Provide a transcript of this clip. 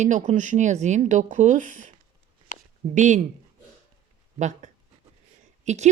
Okunuşunu yazayım. 9 bin. Bak. 2.